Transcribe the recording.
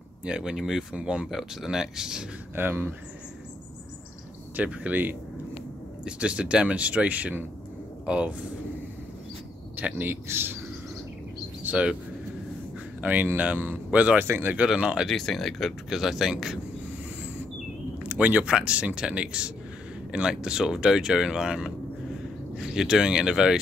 You know, when you move from one belt to the next, typically it's just a demonstration of techniques. So, I mean, whether I think they're good or not, I do think they're good, because I think when you're practicing techniques in like the sort of dojo environment, you're doing it in a very